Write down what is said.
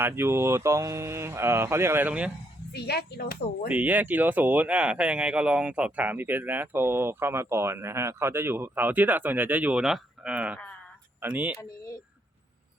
อยู่ตรงเขาเรียกอะไรตรงนี้ สี่แยกกิโลศูนย์ สี่แยกกิโลศูนย์ถ้ายังไงก็ลองสอบถามพี่เพชรนะ โทรเข้ามาก่อนนะฮะเขาจะอยู่เสาร์อาทิตย์อะส่วนใหญ่จะอยู่เนาะ อันนี้ อันนี้